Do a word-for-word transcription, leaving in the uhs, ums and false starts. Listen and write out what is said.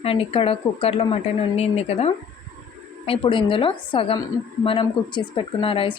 And ఇక్కడ కుక్కర్లో mutton వండింది కదా, ఇప్పుడు ఇందులో సగం మనం కుక్ చేసి పెట్టుకున్న రైస్.